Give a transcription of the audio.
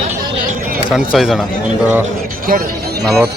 ಸಣ್ಣ ಸೈಜ್ ಅಣ್ಣ, ಒಂದು 40.